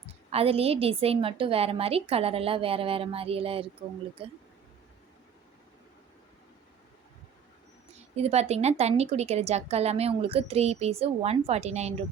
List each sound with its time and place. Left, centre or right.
0.3 s a woman's voice: right
7.9 s a woman's voice: right